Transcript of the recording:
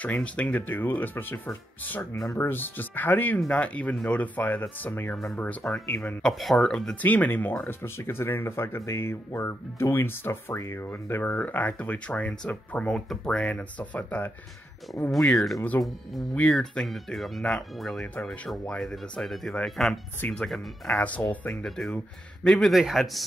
Strange thing to do, especially for certain members. Just how do you not even notify that some of your members aren't even a part of the team anymore, especially considering the fact that they were doing stuff for you and they were actively trying to promote the brand and stuff like that. Weird. It was a weird thing to do. I'm not really entirely sure why they decided to do that. It kind of seems like an asshole thing to do. Maybe they had